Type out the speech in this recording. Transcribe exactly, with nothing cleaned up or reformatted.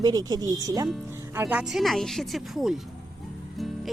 রেখে দিয়েছিলাম। আর গাছে না এসেছে ফুল।